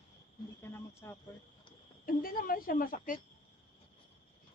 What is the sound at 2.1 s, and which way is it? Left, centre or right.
A woman's voice, left.